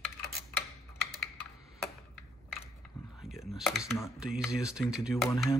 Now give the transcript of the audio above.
Again, this is not the easiest thing to do one hand.